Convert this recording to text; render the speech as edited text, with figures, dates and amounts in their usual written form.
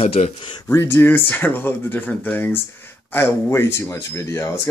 Had to redo several of the different things. I have way too much video. It's